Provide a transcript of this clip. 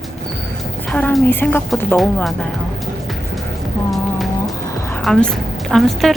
사람이 생각보다 너무 많아요.